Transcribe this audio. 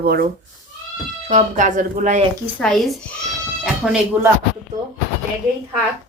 বড়, সব গাজরগুলাই একই সাইজ। এখন এগুলো আপাতত ব্যাগেই থাক।